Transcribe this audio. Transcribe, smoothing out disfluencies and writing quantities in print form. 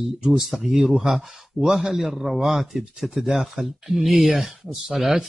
يجوز تغييرها؟ وهل الرواتب تتداخل؟ النية الصلاة.